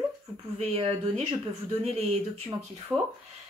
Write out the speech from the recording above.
Vous pouvez donner, je peux vous donner les documents qu'il faut.